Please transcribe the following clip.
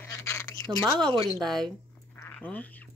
너 막아버린다. 어?